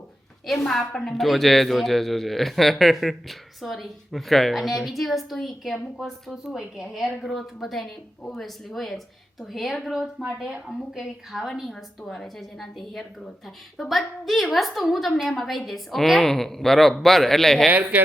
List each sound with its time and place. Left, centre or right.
0.4 s a woman's voice: centre
17.7 s speech: right